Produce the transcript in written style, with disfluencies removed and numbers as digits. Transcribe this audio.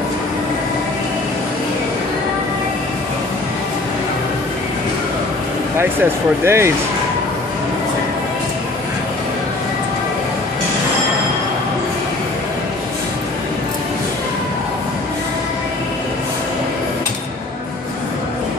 Biceps for days.